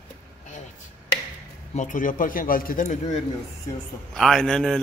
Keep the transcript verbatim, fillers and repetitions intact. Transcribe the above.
Evet. Motor yaparken kaliteden ödün vermiyoruz Hüseyin Usta. Aynen öyle.